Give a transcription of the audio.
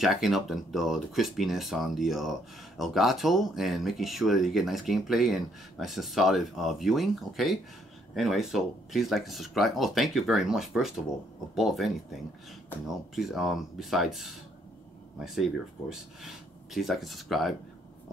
Jacking up the crispiness on the Elgato and making sure that you get nice gameplay and nice and solid viewing. Okay. Anyway, so please like and subscribe. Oh, thank you very much, first of all, above anything, you know, please, besides my savior, of course, please like and subscribe.